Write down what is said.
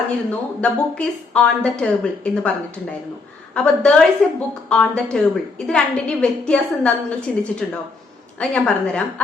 പറഞ്ഞിരുന്നു "The book is on the table" എന്ന് പറഞ്ഞിട്ടുണ്ടായിരുന്നു. അപ്പൊ "There is a book on the table", ഇത് രണ്ടിന്റെയും വ്യത്യാസം എന്താണെന്ന് നിങ്ങൾ ചിന്തിച്ചിട്ടുണ്ടോ? അത് ഞാൻ പറഞ്ഞുതരാം.